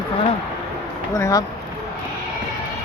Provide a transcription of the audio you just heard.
มาแล้ว ตัวไหนครับ